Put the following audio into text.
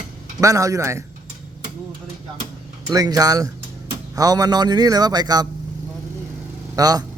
บ้านเฮาอยู่ไหน อยู่ตลิ่งชัน ตลิ่งชัน เฮามานอนอยู่นี่เลยว่าไปกลับ นอนที่นี่ เหรอ